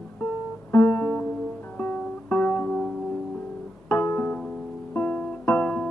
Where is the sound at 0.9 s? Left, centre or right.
Centre.